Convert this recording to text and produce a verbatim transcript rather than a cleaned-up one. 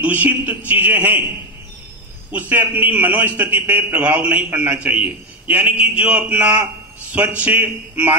दूषित चीजें हैं उससे अपनी मनोस्थिति पे प्रभाव नहीं पड़ना चाहिए। यानी कि जो अपना स्वच्छ।